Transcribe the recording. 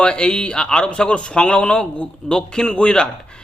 এই আরব সাগর সংলগ্ন দক্ষিণ গুজরাট।